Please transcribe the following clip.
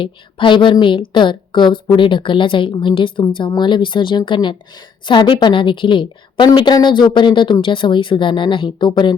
Fibre मिळेल तर कब्ज पुढे ढकलला जाईल, म्हणजेच तुमचं मलविसर्जन करण्यात साधेपणा देखील येईल. पण मित्रांनो, जोपर्यंत तुमच्या सवयी सुधारणार नाही तोपर्यंत.